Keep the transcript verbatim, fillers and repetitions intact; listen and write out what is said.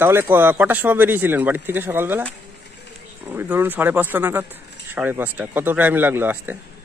তাহলে ক- কটার সময় বেরিয়েছিলেন বাড়ির থেকে সকালবেলা? ওই ধরুন সাড়ে পাঁচটা নাগাদ। সাড়ে পাঁচটা। কত টাইম লাগলো আসতে?